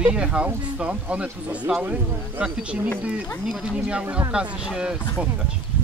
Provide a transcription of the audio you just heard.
Wyjechał stąd, one tu zostały, praktycznie nigdy nie miały okazji się spotkać.